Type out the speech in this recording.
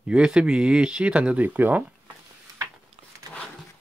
USB-C 단자도 있고요.